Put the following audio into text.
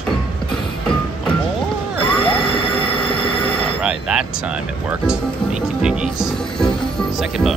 One more. All right, that time it worked. Beaky Piggies. Second bonus.